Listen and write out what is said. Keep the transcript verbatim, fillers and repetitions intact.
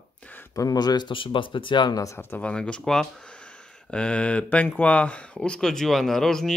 Pomimo że jest to szyba specjalna z hartowanego szkła, pękła, uszkodziła narożnik.